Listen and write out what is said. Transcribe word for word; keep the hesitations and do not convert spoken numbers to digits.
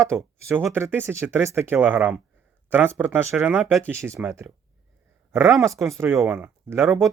Всього три тисячі триста кілограмів, транспортна ширина п'ять і шість метрів. Рама сконструйована для роботи.